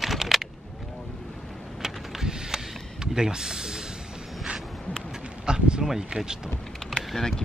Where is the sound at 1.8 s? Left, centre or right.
Centre.